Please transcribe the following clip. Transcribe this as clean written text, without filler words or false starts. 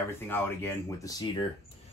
Everything out again with the cedar.